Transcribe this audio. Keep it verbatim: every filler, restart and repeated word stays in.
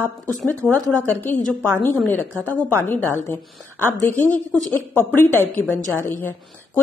आप उसमें थोड़ा थोड़ा करके ये जो पानी हमने रखा था वो पानी डाल दें। आप देखेंगे कि कुछ एक पपड़ी टाइप की बन जा रही है। कोई।